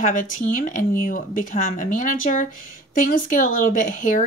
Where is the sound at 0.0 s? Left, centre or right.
Left.